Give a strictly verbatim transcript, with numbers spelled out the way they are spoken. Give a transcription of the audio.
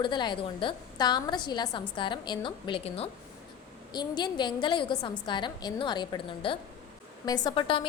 കൂടുതലായതുകൊണ്ട് താമ്രശില സംസ്കാരം എന്നും വിളിക്കുന്നു. ഇന്ത്യൻ വെങ്കലയുഗ സംസ്കാരം എന്നും അറിയപ്പെടുന്നുണ്ട്. മെസൊപ്പൊട്ടേമിയ.